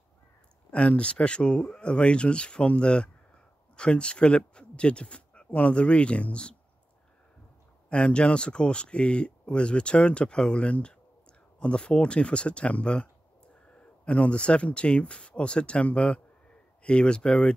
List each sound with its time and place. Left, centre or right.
0.7 s speech: left
7.9 s speech: centre